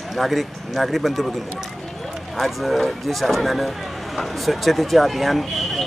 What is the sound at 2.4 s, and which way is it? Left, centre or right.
Speech, centre.